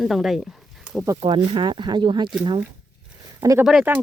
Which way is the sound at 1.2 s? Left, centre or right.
Right.